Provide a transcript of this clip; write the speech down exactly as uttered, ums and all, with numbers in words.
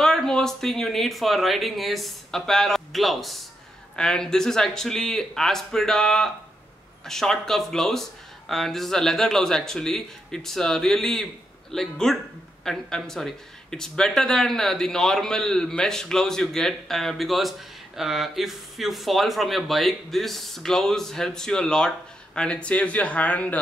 Third most thing you need for riding is a pair of gloves, and this is actually Aspida short cuff gloves, and this is a leather gloves actually. It's uh, really like good, and I'm sorry, it's better than uh, the normal mesh gloves you get, uh, because uh, if you fall from your bike, this gloves helps you a lot and it saves your hand.